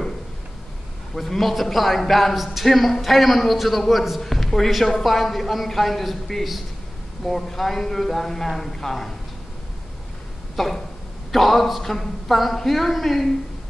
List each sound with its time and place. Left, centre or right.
1.1 s a man's voice: centre
10.5 s a man's voice: centre